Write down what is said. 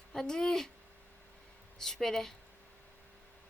Hadi. Şüpheli.